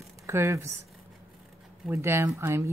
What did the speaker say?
curves with them. I'm